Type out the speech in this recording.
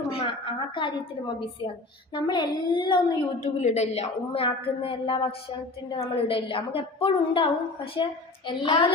ഉമ്മ ആ കാര്യത്തിൽ ഉമ്മ ബിസിയാണ്. നമ്മളെല്ലാം ഒന്നും യൂട്യൂബിൽ ഇടില്ല. ഉമ്മ ആക്കുന്ന എല്ലാ ഭക്ഷണത്തിന്റെ നമ്മൾ ഇടില്ല. നമുക്ക് എപ്പോഴും ഉണ്ടാവും, പക്ഷെ എല്ലാ.